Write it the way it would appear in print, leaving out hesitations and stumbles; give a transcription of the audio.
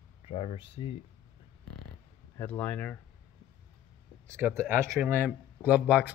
Driver's seat, headliner. It's got the ashtray lamp, glove box.